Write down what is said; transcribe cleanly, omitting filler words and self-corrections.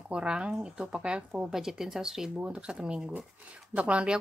Kurang itu pokoknya aku budgetin 100.000 untuk satu minggu. Untuk laundry.